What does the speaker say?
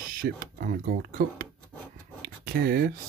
Ship and a gold cup. A case.